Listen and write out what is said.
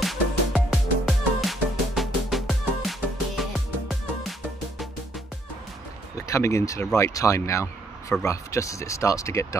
We're coming into the right time now for Rough, just as it starts to get dark.